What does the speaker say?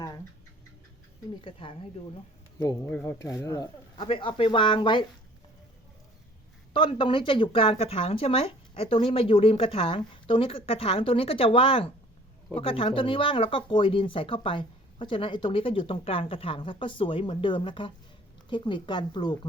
าง ไม่มีกระถางให้ดูเนาะ โอ้ยเข้าใจแล้วล่ะ เอาไปวางไว้ ต้นตรงนี้จะอยู่กลางกระถางใช่ไหมไอ้ตรงนี้มาอยู่ริมกระถาง ตรงนี้ก็กระถางตรงนี้ก็จะว่างพอกระถางตรงนี้ว่างแล้วก็โกยดินใส่เข้าไป เพราะฉะนั้นไอ้ตรงนี้ก็อยู่ตรงกลางกระถางซะก็สวยเหมือนเดิมนะคะ เทคนิคการปลูก